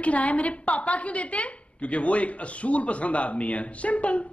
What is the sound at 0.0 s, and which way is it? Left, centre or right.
Speech, left.